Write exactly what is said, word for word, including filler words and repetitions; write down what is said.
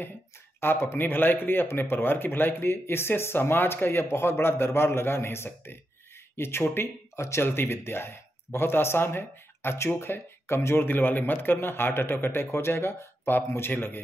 हैं। आप अपनी भलाई के लिए, अपने परिवार की भलाई के लिए, इससे समाज का यह बहुत बड़ा दरबार लगा नहीं सकते। ये छोटी और चलती विद्या है, बहुत आसान है, अचूक है। कमजोर दिल वाले मत करना, heart attack attack हो जाएगा, पाप मुझे लगेगा।